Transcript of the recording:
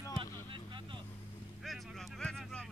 Έτσι, μπράβο, έτσι, μπράβο.